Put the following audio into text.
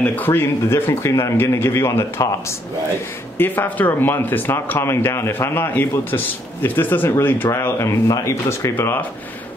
The cream, the different cream that I'm going to give you on the tops. Right. If after a month it's not calming down, if I'm not able to, if this doesn't really dry out, I'm not able to scrape it off,